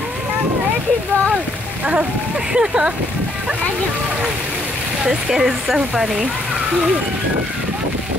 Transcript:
Oh. This kid is so funny.